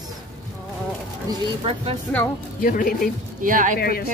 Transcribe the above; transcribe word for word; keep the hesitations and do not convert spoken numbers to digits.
Oh, Did you eat breakfast? No. You really Yeah, I prepare.